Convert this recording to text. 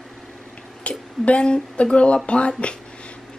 Ben the Gorilla Pod.